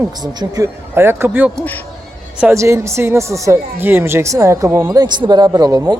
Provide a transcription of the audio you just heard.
Mı kızım? Çünkü ayakkabı yokmuş. Sadece elbiseyi nasılsa giyemeyeceksin ayakkabı olmadan, ikisini beraber alalım, olur.